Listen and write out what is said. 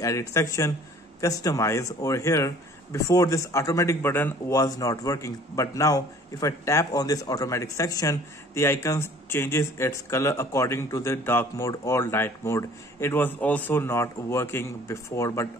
Edit section, customize. Over here, before this automatic button was not working, but now if I tap on this automatic section, the icons changes its color according to the dark mode or light mode. It was also not working before, but